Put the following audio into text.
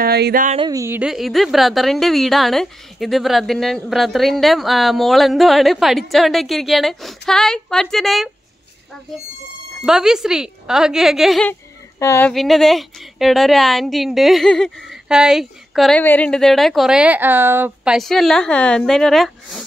ഇതാണ് വീട്. ഇത് ബ്രദറിന്റെ വീടാണ്. ഇത് ബ്രദറിന്റെ മോളെന്തോ ആണ് പഠിച്ചോണ്ടൊക്കെ ഇരിക്കുകയാണ്. Hi, what's name? Bhavyasree. Okay okay. പിന്നെ ദേ ഇവിടെ ഒരു ആൻറ്റി ഉണ്ട്. ഹായ്. കുറേ പേരുണ്ട് ഇവിടെ. കുറേ പശുവല്ല, എന്താ പറയാ,